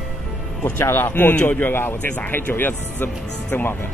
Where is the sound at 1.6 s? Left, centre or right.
Left.